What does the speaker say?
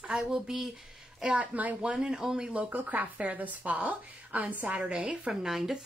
I will be at my one and only local craft fair this fall on Saturday from 9 to